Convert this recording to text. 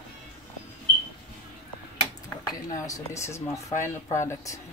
Okay, now so this is my final product.